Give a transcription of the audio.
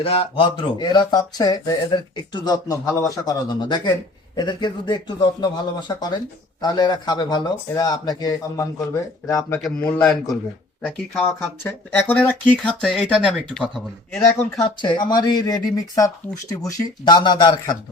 এরা ভদ্র, এরা চাচ্ছে যে এদের একটু যত্ন ভালোবাসা করার জন্য। দেখেন, এদেরকে যদি একটু যত্ন ভালোবাসা করেন তাহলে এরা খাবে ভালো, এরা আপনাকে সম্মান করবে, এরা আপনাকে মূল্যায়ন করবে। এরা কি খাওয়া খাচ্ছে এখন, এরা কি খাচ্ছে এইটা নিয়ে আমি একটু কথা বলি। এরা এখন খাচ্ছে আমারই রেডি মিক্সার পুষ্টি ভুসি দানাদার খাদ্য।